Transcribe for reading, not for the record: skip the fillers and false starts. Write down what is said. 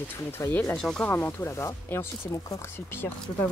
J'ai tout nettoyé. Là, j'ai encore un manteau là-bas. Et ensuite, c'est mon corps, c'est le pire. Je peux pas vous